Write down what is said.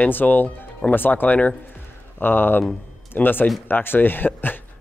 Insole or my sock liner, unless I actually